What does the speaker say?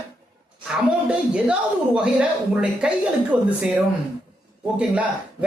Amount ஏதாவது ஒரு வகையில உங்களுடைய கைகளுக்கு வந்து சேரும். ஓகேங்களா?